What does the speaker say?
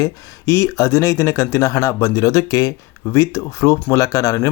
ಈ 15ನೇ ಕಂತಿನ ಹಣ ಬಂದಿರೋದಕ್ಕೆ ವಿತ್ ಪ್ರೂಫ್ ಮೂಲಕ ನಾನು.